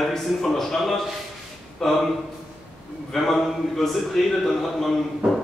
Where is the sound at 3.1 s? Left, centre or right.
Centre.